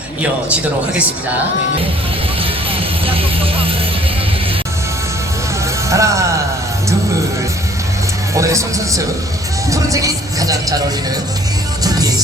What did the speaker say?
이어지도록 하겠습니다. 네. 하나, 둘. 오늘의 손 선수 푸른색이 가장 잘 어울리는.